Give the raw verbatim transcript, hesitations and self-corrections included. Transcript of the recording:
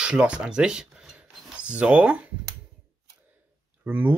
Schloss an sich. So. Remove.